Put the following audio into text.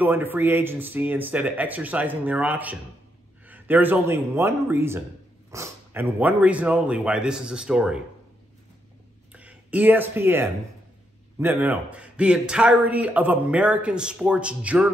Go into free agency instead of exercising their option. There is only one reason, and one reason only, why this is a story. ESPN, no, the entirety of American sports journalism.